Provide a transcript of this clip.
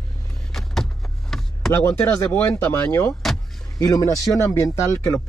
La guantera es de buen tamaño, iluminación ambiental que lo